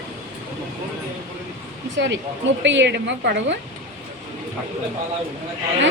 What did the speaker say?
Sorry, 37 అమ్మా పొడవు.